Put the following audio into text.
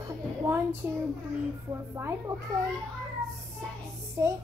1, 2, 3, 4, 5. Okay. 6.